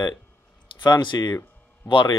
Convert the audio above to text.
Fancy.